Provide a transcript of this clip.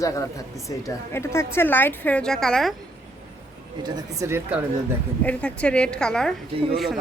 Colour থাকতেছে এটা। এটা থাকছে লাইট ফেরোজা কালার। এটা থাকতেছে রেড কালারের ভিতরে দেখেন। এটা থাকছে রেড কালার, খুবই সুন্দর।